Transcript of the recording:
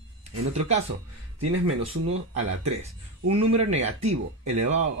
En otro caso, tienes menos 1 a la 3. Un número negativo elevado